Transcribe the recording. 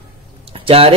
ચારે.